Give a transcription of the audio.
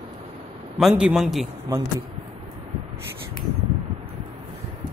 Monkey, monkey, monkey.